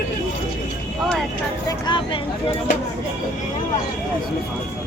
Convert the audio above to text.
ଓ, ଏখান থেকে pencil box.